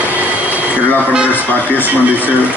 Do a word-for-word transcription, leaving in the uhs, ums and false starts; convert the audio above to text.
കേരള കോൺഗ്രസ് പാർട്ടിയെ സംബന്ധിച്ച്.